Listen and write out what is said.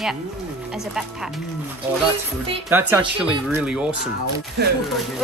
Yeah, as a backpack. Oh, that's good. That's actually really awesome.